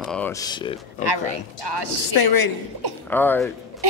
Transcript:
Oh, shit. Okay. All right. Oh, shit. Stay ready. All right.